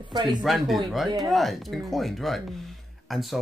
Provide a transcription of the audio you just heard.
It's been branded, coined, right? Yeah. Right. It's been coined, right? And so.